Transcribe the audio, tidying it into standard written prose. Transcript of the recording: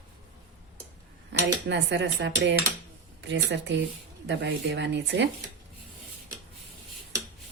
આ રીતના સરસ આપણે પ્રેશરથી દબાવી દેવાની છે.